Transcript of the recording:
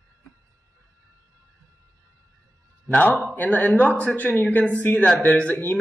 Now in the inbox section, you can see that there is an email.